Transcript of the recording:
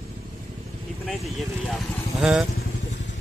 इतना ही चाहिए फिर आपको। हाँ।